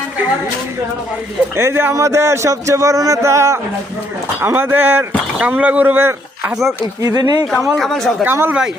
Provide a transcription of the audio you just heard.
এই যে আমাদের সবচেয়ে বড় নেতা, আমাদের কামলা গ্রুপের হাসান, কি জানি, কামাল, কামাল ভাই।